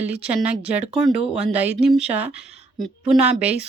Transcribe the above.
ಚೆನ್ನಾಗಿ ಜಡ್ಕೊಂಡು ಒಂದು 5 ನಿಮಿಷ ಪುನಃ.